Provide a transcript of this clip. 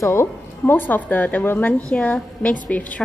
So most of the development here mixed with